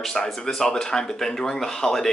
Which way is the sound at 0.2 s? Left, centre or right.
Centre.